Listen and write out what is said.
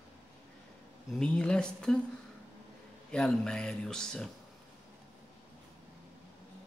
Milest e Almerius.